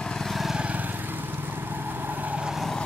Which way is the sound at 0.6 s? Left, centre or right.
Right.